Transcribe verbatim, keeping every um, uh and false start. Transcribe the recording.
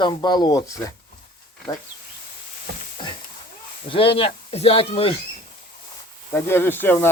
Там болотце. Так. Женя, зять мій. Тоді ж ще в нас.